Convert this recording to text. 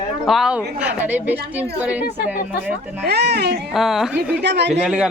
Wow. Best importance. పిల్లలుగా.